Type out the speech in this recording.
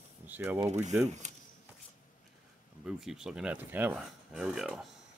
And see how well we do. And Boo keeps looking at the camera. There we go.